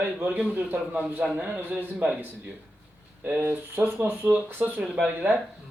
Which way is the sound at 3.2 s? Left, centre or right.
Right.